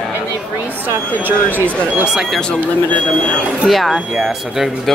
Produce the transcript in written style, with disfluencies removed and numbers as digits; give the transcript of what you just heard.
And they've restocked the jerseys, but it looks like there's a limited amount. Yeah. Yeah, so they're